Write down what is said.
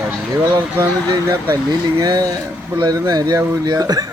തല്ലി വളർത്താന്ന് വെച്ച് കഴിഞ്ഞാൽ തല്ലിയില്ലെങ്കിൽ പിള്ളേർ നേരെയാവൂല.